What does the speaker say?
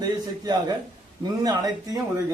தெய்வ சக்தியாக நின்று அனைத்தையும் உதவி.